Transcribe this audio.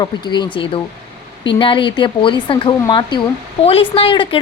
ഉറപ്പിക്കുകയും ചെയ്തു. പിന്നാലെ എത്തിയ പോലീസ് സംഘവും മാത്യുവും പോലീസ് നായയുടെ.